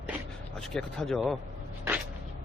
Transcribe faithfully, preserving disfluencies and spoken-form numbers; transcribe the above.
아주 깨끗하죠.